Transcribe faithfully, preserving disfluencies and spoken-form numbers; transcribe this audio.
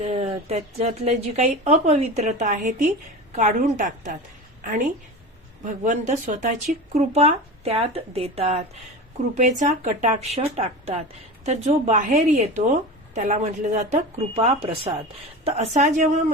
त्याच्यातलं जी काही अपवित्रता आहे ती काढून टाकतात आणि भगवंत स्वतःची कृपा त्यात देतात, कृपेचा कटाक्ष टाकतात. तर जो बाहेर येतो त्याला म्हटलं जातं कृपा प्रसाद. तर असा जेव्हा.